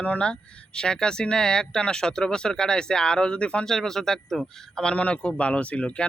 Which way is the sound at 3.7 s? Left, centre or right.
Centre.